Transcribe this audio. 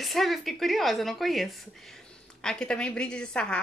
Sabe, eu fiquei curiosa, eu não conheço. Aqui também brinde de sarrafo.